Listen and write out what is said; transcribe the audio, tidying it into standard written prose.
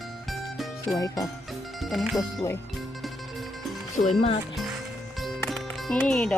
สวยค่ะ ตัวนี้ก็สวย สวยมาก นี่ด